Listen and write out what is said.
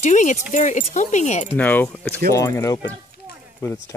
Doing it's there. It's humping it. No, it's clawing it open with its.